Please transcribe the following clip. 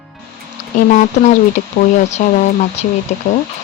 என் நாத்தனார் வீட்டுக்கு போயாச்சு, அதாவது மச்சி வீட்டுக்கு.